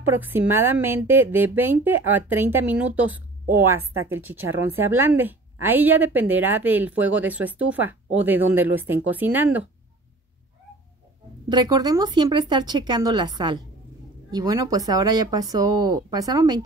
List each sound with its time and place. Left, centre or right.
0.0 s a woman's voice: centre
11.4 s a woman's voice: centre